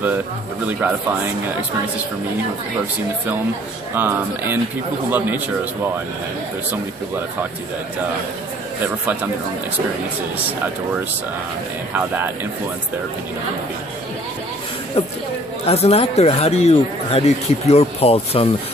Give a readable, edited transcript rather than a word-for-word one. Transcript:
The really gratifying experiences for me who have seen the film, and people who love nature as well. I mean, there's so many people that I've talked to that reflect on their own experiences outdoors and how that influenced their opinion of the movie. As an actor, how do you keep your pulse on